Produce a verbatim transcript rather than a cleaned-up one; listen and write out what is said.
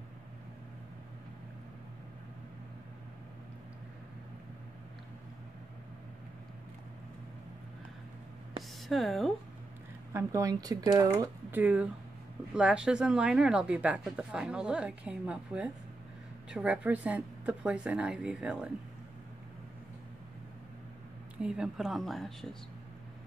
So I'm going to go do lashes and liner, and I'll be back with the final look I came up with to represent the Poison Ivy villain. I even put on lashes.